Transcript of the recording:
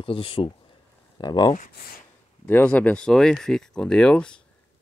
Do Sul, tá bom? Deus abençoe, fique com Deus.